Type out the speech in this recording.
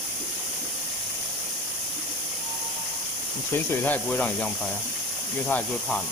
你潜水它也不会让你这样拍啊，因为它还是会怕你。